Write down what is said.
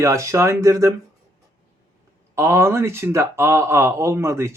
Aşağı indirdim. A'nın içinde AA olmadığı için.